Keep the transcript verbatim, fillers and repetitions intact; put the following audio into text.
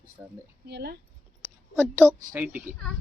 ఎలా? వద్దు. స్ట్రైట్కి.